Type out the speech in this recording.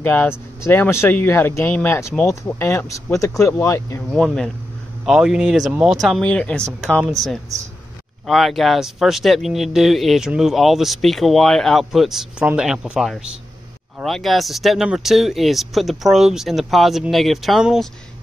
Guys, today I'm going to show you how to gain match multiple amps with a clip light in 1 minute. All you need is a multimeter and some common sense. Alright guys, first step you need to do is remove all the speaker wire outputs from the amplifiers. Alright guys, so step number 2 is put the probes in the positive and negative terminals.